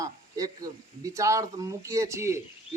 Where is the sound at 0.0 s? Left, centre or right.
Centre.